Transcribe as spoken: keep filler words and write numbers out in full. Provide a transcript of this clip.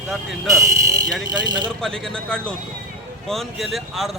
Tender या ठिकाणी नगरपालिकेनं काढलं होतं, पण गेले आठ.